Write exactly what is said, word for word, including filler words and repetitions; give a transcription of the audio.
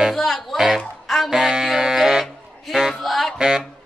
Was like, what? I'm like, you okay? He was like,